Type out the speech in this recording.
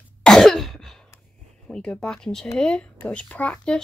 We go back into here, go to practice.